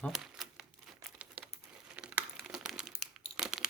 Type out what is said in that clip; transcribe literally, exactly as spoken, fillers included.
어?